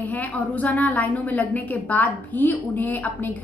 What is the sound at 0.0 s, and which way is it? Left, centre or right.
A woman's voice, left.